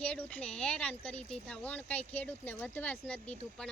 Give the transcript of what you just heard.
ખેડૂતને હેરાન કરી દીધા. ઓણ કાંઈ ખેડૂતને વધવા જ નથી દીધું પણ.